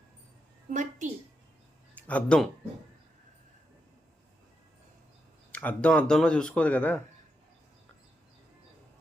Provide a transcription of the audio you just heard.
మట్టి. అద్దం. అద్దం అద్దంలో చూసుకోదు కదా.